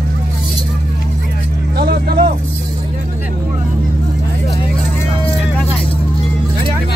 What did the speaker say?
चलो चलो।